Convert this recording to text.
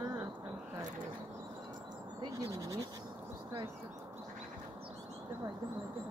А, там кабель. Ты иди вниз, спускайся. Давай, давай, давай.